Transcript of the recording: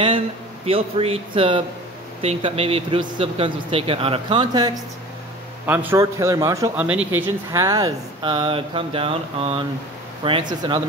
And feel free to think that maybe Fiducia Supplicans was taken out of context. I'm sure Taylor Marshall on many occasions has come down on Francis and other